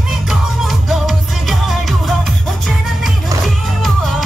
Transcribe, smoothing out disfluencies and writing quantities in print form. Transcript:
你够不够资格如何？我觉得你独一无二。